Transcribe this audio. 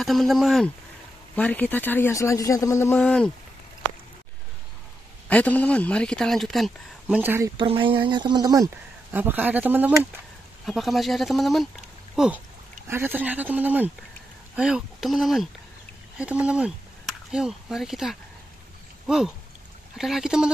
Teman-teman, mari kita cari yang selanjutnya teman-teman. Ayo teman-teman, mari kita lanjutkan mencari permainannya teman-teman. Apakah ada teman-teman? Apakah masih ada teman-teman? Wow, ada ternyata teman-teman. Ayo teman-teman, ayo teman-teman, ayo mari kita. Wow, ada lagi teman-teman.